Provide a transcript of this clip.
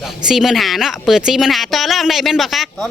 45,000เนาะเปิด45,000ต่อรองได้แม่นบ่คะ